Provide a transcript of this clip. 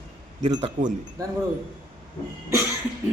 దీనిలో తక్కువ ఉంది. దాని కూడా.